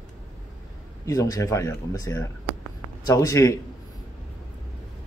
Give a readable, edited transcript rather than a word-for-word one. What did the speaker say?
呢種寫法又咁樣寫啦，就好似。